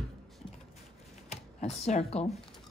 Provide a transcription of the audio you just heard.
A circle.